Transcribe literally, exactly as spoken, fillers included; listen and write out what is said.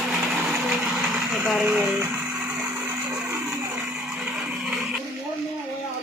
பாருங்கள்.